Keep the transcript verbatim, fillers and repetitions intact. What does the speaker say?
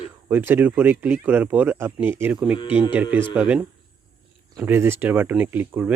ওয়েবসাইটের উপরে ক্লিক করার পর আপনি এরকম একটি ইন্টারফেস পাবেন। রেজিস্টার বাটনে ক্লিক করবেন।